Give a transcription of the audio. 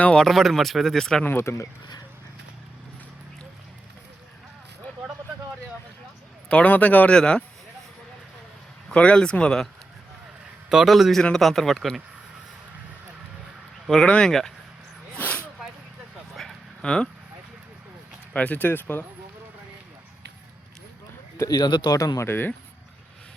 Water bottle మర్చిపోతే తీసుకురావడం పోతుండు. తోట మొత్తం కవర్ చేదా, కూరగాయలు తీసుకుని పోదా. తోటలో చూసినంటే తంతర పట్టుకొని ఉరకడమే ఇంకా. ఆ? పైసలు ఇచ్చే తీసుకోదా. ఇదంతా తోట అనమాట ఇది.